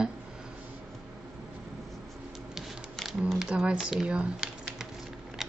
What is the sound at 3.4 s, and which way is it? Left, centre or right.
A woman's voice, centre.